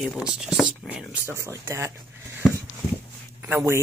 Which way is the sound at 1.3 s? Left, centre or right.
Right.